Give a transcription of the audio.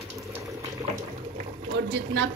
और जितना